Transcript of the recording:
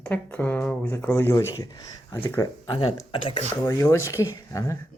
Так, вот коло елочки. А така коло елочки. Ага.